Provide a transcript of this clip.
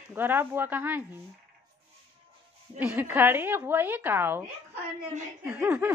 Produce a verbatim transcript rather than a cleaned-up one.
गौरव बुआ कहाँ है? खड़े हुआ ये का हो?